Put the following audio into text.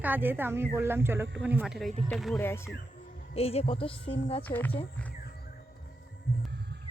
কাজে, তা আমি বললাম চলো একটুখানি মাঠের ওই দিকটা ঘুরে আসি। এই যে কত সিম গাছ হয়েছে।